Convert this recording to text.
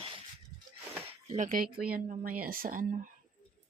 Lagay ko yan mamaya sa ano.